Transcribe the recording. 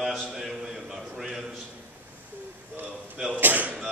Rice family and my friends felt like tonight.